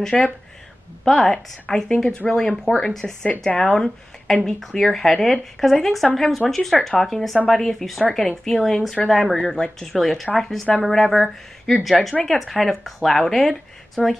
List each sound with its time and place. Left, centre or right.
0.0 s a woman's voice: centre
1.0 s a woman's voice: centre